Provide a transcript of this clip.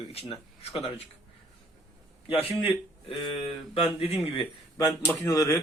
İçinden. Şu kadarcık. Ya şimdi ben dediğim gibi ben makineleri